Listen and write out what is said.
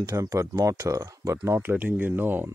Tempered mortar, but not letting you know.